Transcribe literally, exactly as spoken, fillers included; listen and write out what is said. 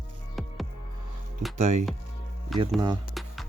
Tutaj jedna.